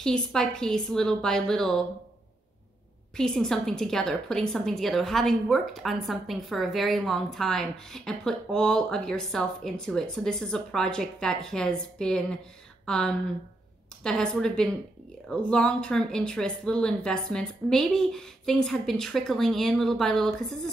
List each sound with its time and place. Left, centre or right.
0.0 s a woman's voice: centre
3.2 s a woman's voice: centre